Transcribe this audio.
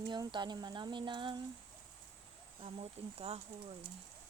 Yung taniman namin ng kamuting kahoy.